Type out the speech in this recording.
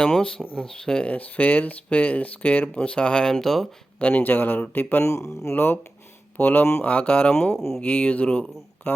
Square సహాయంతో గణించగలరు. టిప్పన్లో పొలం ఆకారము గీయుదురు.